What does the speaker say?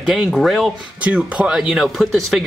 Gangrel to, you know, put this figure